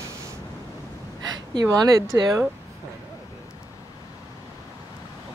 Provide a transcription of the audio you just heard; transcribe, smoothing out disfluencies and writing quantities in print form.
You wanted to. I know I did.